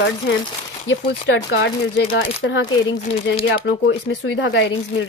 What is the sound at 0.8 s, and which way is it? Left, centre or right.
Speech, left.